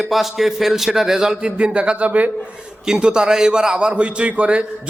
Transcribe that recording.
Pass কে fail সেটা রেজাল্টের দিন দেখা যাবে, কিন্তু তারা এবার আবার হইচই করে।